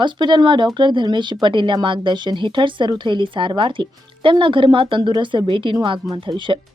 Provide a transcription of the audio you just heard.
હોસ્પિટલમાં ડોક્ટર ધર્મેશ પટેલના માર્ગદર્શન હેઠળ શરૂ થયેલી સારવારથી તેમના ઘરમાં તંદુરસ્ત બેટીનું આગમન થયું છે.